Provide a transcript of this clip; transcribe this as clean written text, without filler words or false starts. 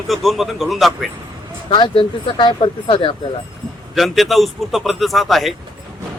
2 मधून घडून दाखवेल. काय जनतेचा काय प्रतिसाद आहे आपल्याला? जनतेचा उत्स्फूर्त प्रतिसाद आहे.